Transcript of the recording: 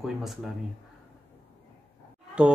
कोई मसला नहीं है। तो।